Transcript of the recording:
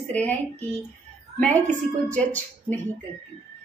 तरह है कि मैं किसी को जज नहीं करती।